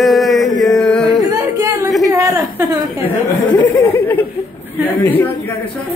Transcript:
You. Do that again. Lift your head up. You got a good shot? You got a good shot?